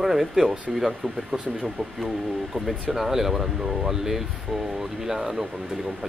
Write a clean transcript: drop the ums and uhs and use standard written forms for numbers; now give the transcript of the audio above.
Contemporaneamente ho seguito anche un percorso invece un po' più convenzionale, lavorando all'Elfo di Milano con delle compagnie.